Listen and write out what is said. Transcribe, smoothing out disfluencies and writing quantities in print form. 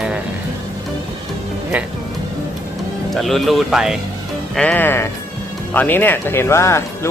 เนี่ย จะลูดๆไป ตอนนี้เนี่ยจะเห็นว่า